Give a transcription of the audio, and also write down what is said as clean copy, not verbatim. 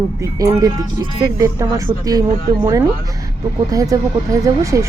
এন্ডের দিকে, এক্স্যাক্ট ডেটটা আমার সত্যি এই মুহূর্তে মনে নেই। তো কোথায় যাব কোথায় যাব সেই।